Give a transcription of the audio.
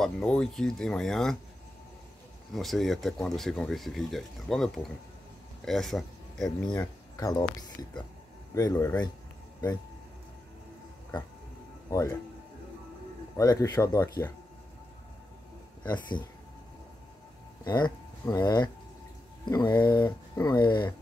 Boa noite, de manhã. Não sei até quando vocês vão ver esse vídeo aí, tá bom, meu povo? Essa é minha calopsita. Vem, loira, vem. Vem. Cá. Olha. Olha aqui o xodó aqui, ó. É assim. É? Não é. Não é. Não é.